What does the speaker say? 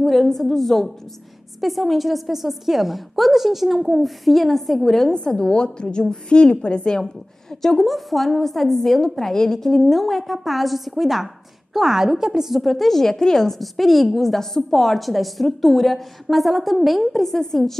Segurança dos outros, especialmente das pessoas que ama. Quando a gente não confia na segurança do outro, de um filho, por exemplo, de alguma forma você está dizendo para ele que ele não é capaz de se cuidar. Claro que é preciso proteger a criança dos perigos, dar suporte, da estrutura, mas ela também precisa sentir